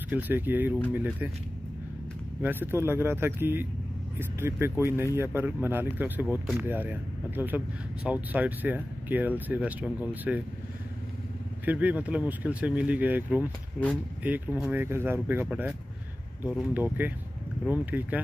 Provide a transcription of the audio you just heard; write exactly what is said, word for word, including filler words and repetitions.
मुश्किल से एक यही रूम मिले थे। वैसे तो लग रहा था कि इस ट्रिप पे कोई नहीं है, पर मनाली की तरफ से बहुत बंदे आ रहे हैं, मतलब सब साउथ साइड से हैं, केरल से, वेस्ट बंगाल से। फिर भी मतलब मुश्किल से मिल ही गया एक रूम। रूम एक रूम हमें एक हज़ार रुपये का पड़ा है, दो रूम दो के। रूम ठीक है।